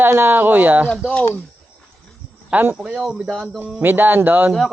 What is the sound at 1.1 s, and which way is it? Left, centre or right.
Speech, left.